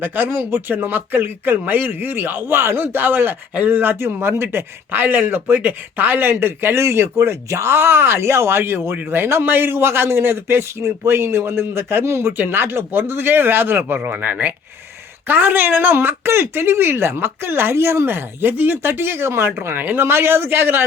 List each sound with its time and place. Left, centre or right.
0.0 s a man's voice: right